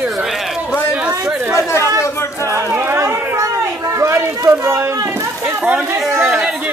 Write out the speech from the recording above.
Ryan, right next to you. Right in front, Ryan. On air.